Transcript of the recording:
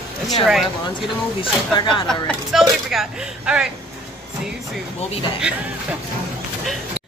That's right. We're going to the movie. She forgot already. I totally forgot. All right. See you soon. We'll be back.